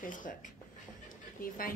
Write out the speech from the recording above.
Book. Can you find